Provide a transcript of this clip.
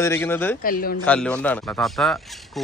ഇരിക്കുന്നത് കല്ലുകൊണ്ടാണ്. താത്ത.